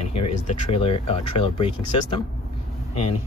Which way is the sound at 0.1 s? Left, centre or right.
Left.